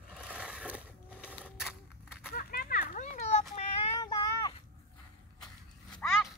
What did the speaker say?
Họ đã bảo không được mà bạn. Bạn.